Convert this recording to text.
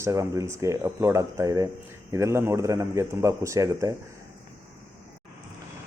Instagram ರೀಲ್ಸ್ಗೆ upload ಆಗ್ತಾ ಇದೆ. ಇದೆಲ್ಲ ನೋಡಿದ್ರೆ ನಮಗೆ ತುಂಬ ಖುಷಿಯಾಗುತ್ತೆ.